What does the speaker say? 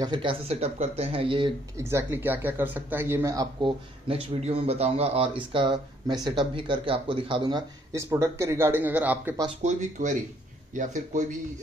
या फिर कैसे सेटअप करते हैं, ये एग्जैक्टली क्या क्या कर सकता है, ये मैं आपको नेक्स्ट वीडियो में बताऊंगा और इसका मैं सेटअप भी करके आपको दिखा दूंगा। इस प्रोडक्ट के रिगार्डिंग अगर आपके पास कोई भी क्वेरी या फिर कोई भी